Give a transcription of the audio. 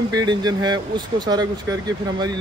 Paid engine है उसको सारा कुछ करके फिर हमारी।